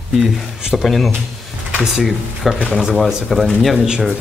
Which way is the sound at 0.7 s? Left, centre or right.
Centre.